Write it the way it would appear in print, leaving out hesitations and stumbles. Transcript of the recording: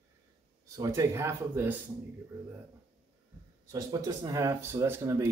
So I take half of this. Let me get rid of that. So I split this in half, so that's going to be